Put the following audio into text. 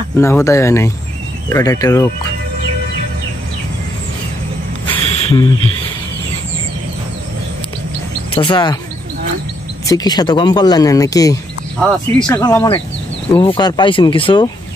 না, হুদাই হয় নাই, ওটা একটা রোগ। চাচা, চিকিৎসা তো কম করলেন না নাকি? হ্যাঁ, চিকিৎসা করলাম অনেক। উপকার পাইছেন কিছু?